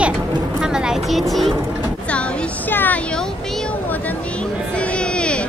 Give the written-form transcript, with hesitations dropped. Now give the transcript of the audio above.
他们来接机。找一下有没有我的名字。